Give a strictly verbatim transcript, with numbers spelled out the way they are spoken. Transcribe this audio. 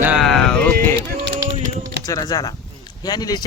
हा, ओके, चला झाला. हे आणि.